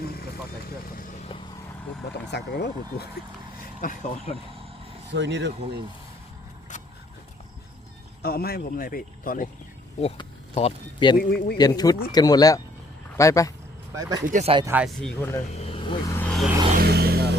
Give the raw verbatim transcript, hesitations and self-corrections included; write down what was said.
เดี๋ยวขอใส่เสื้อก่อน บ่ต้องสักแล้วกูกู ขอก่อน ซอยนี่เรื่องของเอง เอาเอามาให้ผมหน่อยพี่ถอดเลย โอ้ถอดเปลี่ยน อุ๊ยอุ๊ยอุ๊ย เปลี่ยนชุดกันหมดแล้ว ไปไป ไปไป นี่จะใส่ถ่ายสี่คนเลย อุ้ย